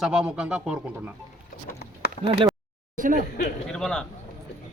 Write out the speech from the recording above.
సభాముఖంగా కోరుకుంటున్నాను. తిరుమల.